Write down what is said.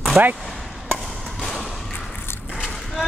Back.